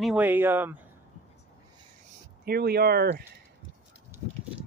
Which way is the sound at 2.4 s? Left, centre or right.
Right.